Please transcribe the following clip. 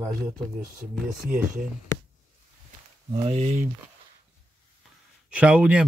Razie to wiesz, czym jest jesień. No i szału nie